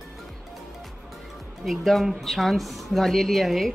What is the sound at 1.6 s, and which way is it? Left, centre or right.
A woman's voice, centre.